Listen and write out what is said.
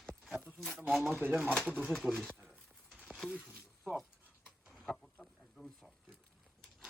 এত সুন্দর একটা মলমল পেয়ে যাবেন মাত্র 240 টাকায়। খুবই সুন্দর সফট কাপড়টা, একদমই সফট।